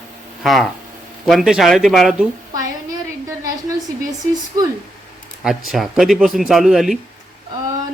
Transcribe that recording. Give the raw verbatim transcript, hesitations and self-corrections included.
हा, कोणत्या शाळेत आहे बाळा तू? Pioneer International C B S E School. अच्छा, कधीपासून चालू झाली?